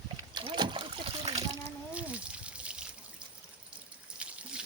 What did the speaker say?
Oi, kurwa, no.